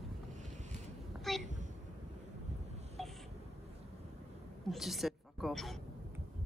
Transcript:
Just said fuck off.